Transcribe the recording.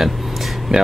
Now,